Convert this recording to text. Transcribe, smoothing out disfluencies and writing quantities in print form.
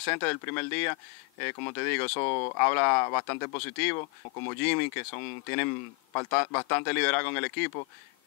Del primer día, como te digo, eso habla bastante positivo, como Jimmy, que tienen bastante liderazgo en el equipo.